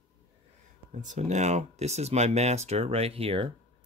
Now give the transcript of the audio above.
And so now this is my master right here.